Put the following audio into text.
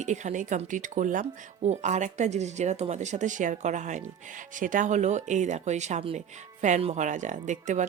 এখানেই কমপ্লিট করলাম। ও আর একটা জিনিস যেটা তোমাদের সাথে শেয়ার করা হয়নি, সেটা হলো এই দেখো, এই সামনে ফ্যান মহারাজা দেখতে পাচ্ছ।